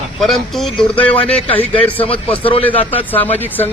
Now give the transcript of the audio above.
परंतु दुर्दैवाने काही गैरसमज पसरवले जातात सामाजिक.